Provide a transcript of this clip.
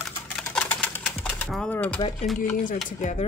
All of our wet ingredients are together.